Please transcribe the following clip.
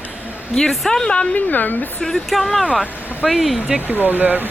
Girsem ben bilmiyorum. Bir sürü dükkanlar var. Kafayı yiyecek gibi oluyorum.